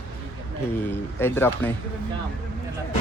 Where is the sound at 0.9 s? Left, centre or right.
Centre.